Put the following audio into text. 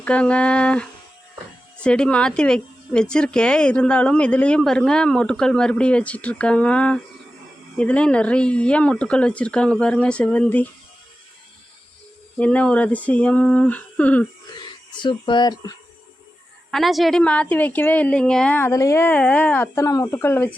இருக்காங்க. செடி மாற்றி வச்சுருக்கேன், இருந்தாலும் இதுலேயும் பாருங்கள் மொட்டுக்கள் மறுபடியும் வச்சிட்ருக்காங்க. இதுலேயும் நிறைய மொட்டுக்கள் வச்சுருக்காங்க பாருங்கள். செவ்வந்தி என்ன ஒரு அதிசயம், சூப்பர். ஆனால் செடி மாற்றி வைக்கவே இல்லைங்க, அதுலேயே அத்தனை மொட்டுக்கள் வச்சு.